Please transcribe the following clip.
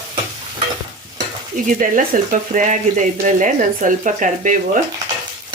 ಈಗ ಇದೆಲ್ಲ ಸ್ವಲ್ಪ ಫ್ರೈ ಆಗಿದೆ. ಇದರಲ್ಲೇ ನಾನು ಸ್ವಲ್ಪ ಕರಿಬೇವು.